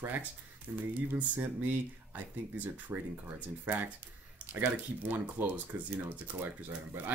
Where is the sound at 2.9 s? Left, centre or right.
Right.